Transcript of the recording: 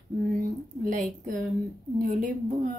Like newly.